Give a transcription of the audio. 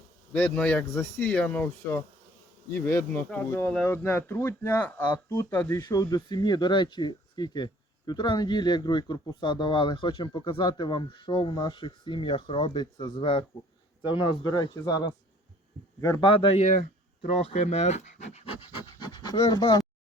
Видно, як засіяно все. І видно трутня. Але одне трутня, а тут дійшов до сім'ї. До речі, скільки? Півтора неділі, як другі корпуса давали. Хочемо показати вам, що в наших сім'ях робиться зверху. Це у нас, до речі, зараз верба дає трохи мед. Верба.